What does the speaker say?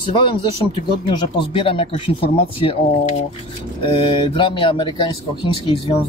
Obiecywałem w zeszłym tygodniu, że pozbieram jakąś informację o dramie amerykańsko-chińskiej.